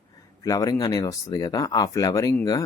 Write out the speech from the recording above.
Flowering అనేది వస్తుంది కదా, ఆ ఫ్లవరింగ్.